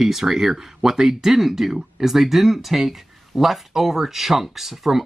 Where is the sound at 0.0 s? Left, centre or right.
Centre.